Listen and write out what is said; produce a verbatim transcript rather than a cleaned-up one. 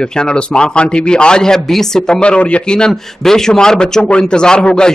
Channel Usman Khan T V. आज है बीस सितंबर और यकीनन बेशुमार बच्चों को इंतजार होगा।